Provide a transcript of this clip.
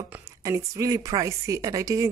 And it's really pricey, and I didn't.